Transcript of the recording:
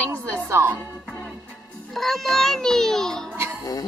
Sings this song? Hermione.